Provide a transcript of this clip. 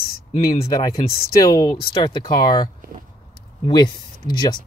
Means that I can still start the car with just